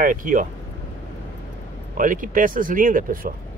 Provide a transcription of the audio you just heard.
Aqui, ó. Olha que peças lindas, pessoal.